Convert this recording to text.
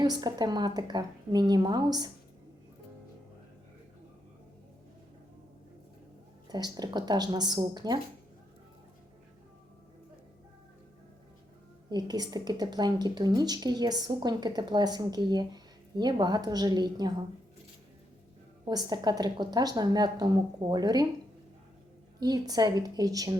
Тематика, Міні Маус. Теж трикотажна сукня. Якісь такі тепленькі тунічки є, суконьки теплесенькі є, є багато вже літнього. Ось така трикотажна в м'ятному кольорі. І це від H&M.